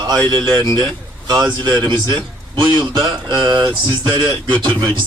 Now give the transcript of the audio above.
Ailelerini, gazilerimizi bu yılda sizlere götürmek.